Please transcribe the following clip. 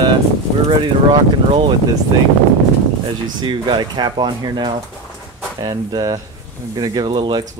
We're ready to rock and roll with this thing. As you see, we've got a cap on here now, and I'm gonna give a little